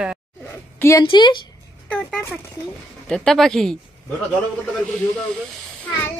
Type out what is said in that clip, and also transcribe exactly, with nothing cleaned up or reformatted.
কি আনছিস? তোতা পাখি। তোতা পাখি।